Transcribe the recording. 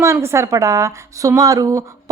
సరిపడా సుమారు.